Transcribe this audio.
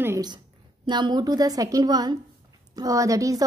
Units. Now move to the second one, that is the